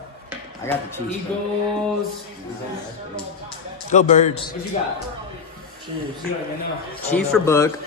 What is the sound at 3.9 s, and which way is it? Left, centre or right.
Speech, left.